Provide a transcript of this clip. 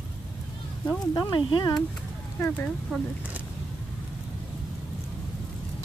No, not my hand. Here, babe, hold this.